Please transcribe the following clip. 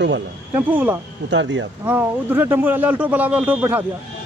Tempo वाला उतार दिया। हाँ, वो दूसरे टेम्पू वाला अल्टो वाला अल्टो बैठा दिया।